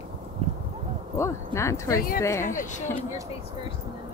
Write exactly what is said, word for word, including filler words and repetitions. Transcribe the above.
Whoa, not towards there. You have to have it show in your face first and then.